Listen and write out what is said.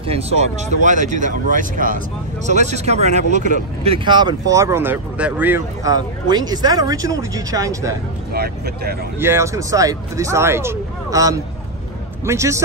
Hand side, which is the way they do that on race cars. So let's just come around and have a look at it. A bit of carbon fibre on that rear wing. Is that original or did you change that? I put that on. Yeah, I was going to say, for this age. I mean, just